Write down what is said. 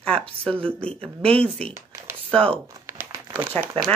Absolutely amazing. So go check them out.